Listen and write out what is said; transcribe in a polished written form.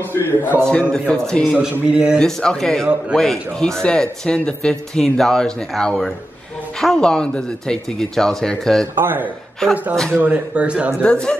Follow me on social media. 10 to 15. This, okay, wait. He said $10 to $15 an hour. How long does it take to get y'all's haircut? All right, first time doing it. First time doing it. Does it